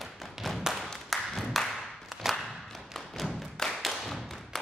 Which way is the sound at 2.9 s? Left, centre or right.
Centre.